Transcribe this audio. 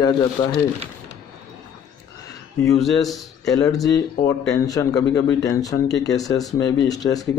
जाता है। Uses allergy और टेंशन, कभी कभी टेंशन के केसेस में भी, स्ट्रेस के।